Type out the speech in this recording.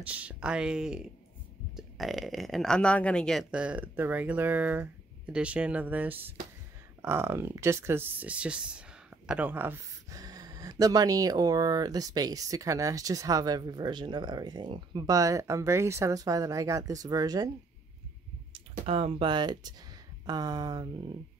I'm not gonna get the regular edition of this, just because it's just I don't have the money or the space to kind of just have every version of everything. But I'm very satisfied that I got this version. But